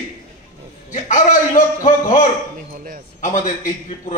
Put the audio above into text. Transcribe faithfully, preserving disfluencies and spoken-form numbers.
যে আড়াই লক্ষ ঘর আমাদের এই ত্রিপুরা।